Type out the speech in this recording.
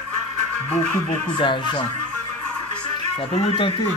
Beaucoup, beaucoup d'argent. Ça peut vous tenter.